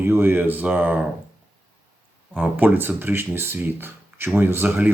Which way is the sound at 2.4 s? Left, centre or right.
Right.